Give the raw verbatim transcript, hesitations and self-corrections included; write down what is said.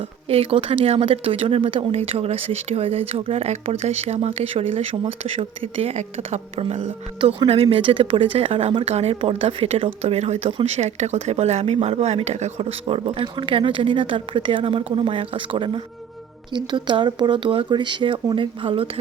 এই কথা নিয়ে আমাদের দুইজনের মধ্যে অনেক ঝগড়া সৃষ্টি হয়ে যায়। ঝগড়ার এক পর্যায়ে সে আমাকে শরীরের সমস্ত শক্তি দিয়ে একটা থাপ্পড় মারল। তখন আমি মেঝেতে পড়ে যাই আর আমার কানের পর্দা ফেটে রক্ত বের হয়। তখন সে একটা কথাই বলে, আমি মারবো, আমি টাকা খরচ করব। এখন কেন জানি না তার প্রতি আর আমার কোনো মায়া কাজ করে না। কিন্তু তারপরও দোয়া করি সে অনেক ভালো থাকে।